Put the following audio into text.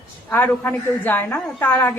আর ওখানে কেউ যায় না। তার আগে।